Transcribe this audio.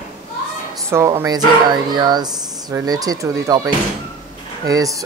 So amazing ideas related to the topic is.